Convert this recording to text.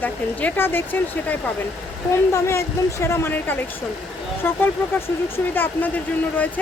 দেখেন, যেটা দেখছেন সেটাই পাবেন কম দামে, একদম সেরা মানের কালেকশন। সকল প্রকার সুযোগ সুবিধা আপনাদের জন্য রয়েছে।